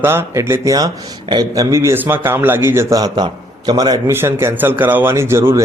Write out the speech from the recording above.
હતા, એટલે ત્યાં એમબીબીએસમાં કામ લાગી જતા હતા. તમારા એડમિશન કેન્સલ કરાવવાની જરૂર.